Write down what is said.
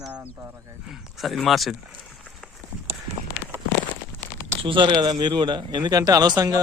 అంతవరకు అయితే. సరే, ఇది మార్చేది. చూసారు కదా మీరు కూడా, ఎందుకంటే అనవసరంగా.